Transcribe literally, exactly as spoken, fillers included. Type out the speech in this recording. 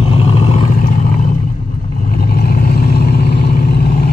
(no speech)